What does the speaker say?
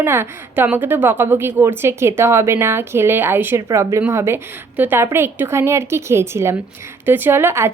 না, তো আমাকে তো বকাবকি করছে, খেতে হবে না, খেলে আয়ুষের প্রবলেম হবে। তো তারপরে একটুখানি আর কি খেয়েছিলাম। তো চলো আজ।